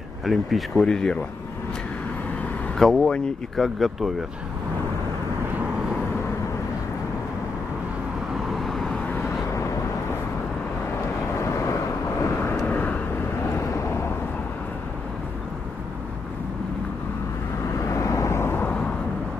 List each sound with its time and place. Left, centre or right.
0.2 s speech: centre
2.8 s speech: centre
8.5 s vehicle: centre
11.4 s vehicle: left
12.6 s vehicle: left
13.5 s vehicle: left
17.6 s vehicle: left